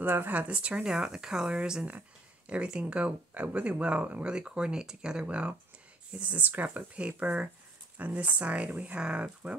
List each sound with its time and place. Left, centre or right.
0.0 s speech: right